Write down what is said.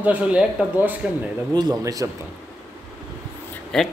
আসলে একটা 10 কেমনে, এটা বুঝলাম না হিসাবটা।